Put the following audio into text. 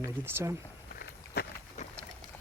Gideceğim.